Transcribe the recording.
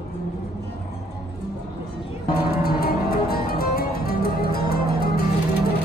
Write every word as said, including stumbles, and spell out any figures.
(no speech)